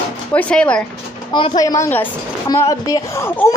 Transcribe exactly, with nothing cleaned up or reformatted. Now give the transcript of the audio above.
Where's Taylor? I want to play Among Us. I'm gonna be. Oh.